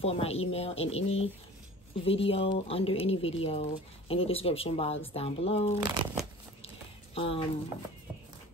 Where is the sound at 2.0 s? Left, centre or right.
Left.